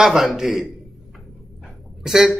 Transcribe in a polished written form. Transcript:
Servant dey. He said,